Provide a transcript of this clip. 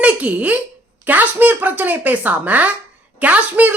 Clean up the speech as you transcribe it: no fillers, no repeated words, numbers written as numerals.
இன்னைக்கு காஷ்மீர் பிரச்சனையை பேசாம காஷ்மீர்ல